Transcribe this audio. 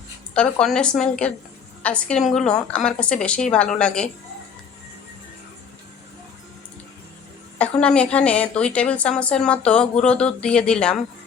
তবে কনডেন্স মিল্কের আইসক্রিমগুলো আমার কাছে বেশিই ভালো লাগে। এখন আমি এখানে 2 টেবিল চামচের মতো গুঁড়ো দুধ দিয়ে দিলাম।